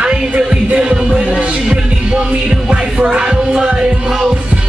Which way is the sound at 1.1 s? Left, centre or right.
Right.